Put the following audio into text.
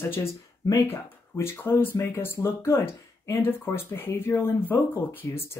Such as makeup, which clothes make us look good, and of course behavioral and vocal cues.